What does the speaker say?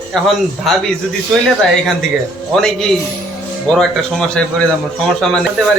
এখন ভাবি যদি চলে যায় এখান থেকে অনেকই বড় একটা সমস্যায় পড়ে যাবো। সমস্যা মানে হতে পারে।